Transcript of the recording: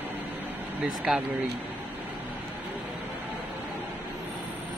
Discovery.